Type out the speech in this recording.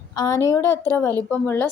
ആനയുടെ അത്ര വലിപ്പമുള്ള.